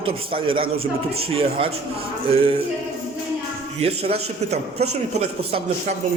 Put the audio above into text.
To wstaje rano, żeby tu przyjechać. Jeszcze raz się pytam, proszę mi podać podstawę prawną.